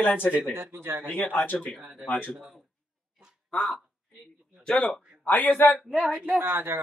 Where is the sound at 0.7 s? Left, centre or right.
Right.